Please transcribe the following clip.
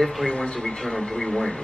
Steph Curry wants to return on 3-1.